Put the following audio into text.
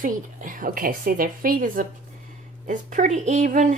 Feet, okay, see their feet is pretty even.